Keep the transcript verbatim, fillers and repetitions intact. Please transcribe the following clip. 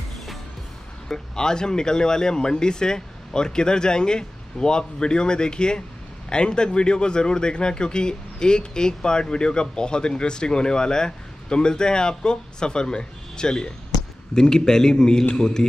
आज हम निकलने वाले हैं मंडी से और किधर जाएंगे वो आप वीडियो में देखिए। एंड तक वीडियो को ज़रूर देखना क्योंकि एक एक पार्ट वीडियो का बहुत इंटरेस्टिंग होने वाला है। तो मिलते हैं आपको सफ़र में, चलिए। दिन की पहली मील होती।